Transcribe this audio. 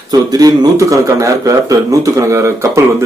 so திடீர்னு நூத்துக்கணக்கான aircraft, நூத்துக்கணக்கான கப்பல் வந்து